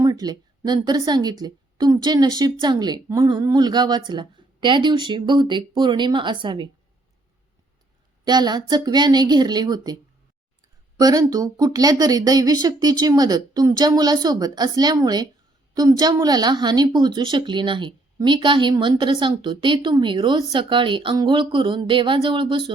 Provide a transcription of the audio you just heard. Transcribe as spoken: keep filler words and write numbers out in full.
म्हटले. नंतर सांगितले, तुमचे नशीब चांगले म्हणून मुलगा वाचला. त्या दिवशी बहुतेक पौर्णिमा असावी. त्याला चकव्याने घेरले होते. परंतु कुठल्यातरी दैवी शक्तीची मदत तुमच्या मुलासोबत असल्यामुळे तुमच्या मुलाला हानी पोहोचू शकली नाही. मी काही मंत्र सांगतो, ते तुम्ही रोज सकाळी अंघोळ करून देवाजवळ बसून.